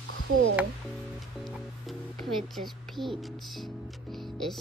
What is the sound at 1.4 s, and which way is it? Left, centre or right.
Speech, centre.